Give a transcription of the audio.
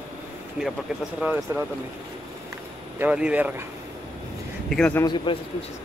Mira, porque está cerrado de este lado también. Ya valí verga. Y que nos tenemos que ir por esas pinches.